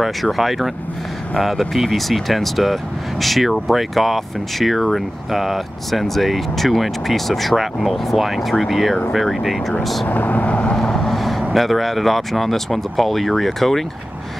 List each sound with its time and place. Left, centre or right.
0.0 s speech: centre
10.0 s speech: left
10.8 s vehicle: centre
11.5 s speech: centre